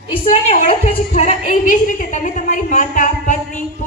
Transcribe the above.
ઈશ્વરને ઓળખ્યો છે ખરા, એવી જ રીતે તમે તમારી માતા, પત્ની.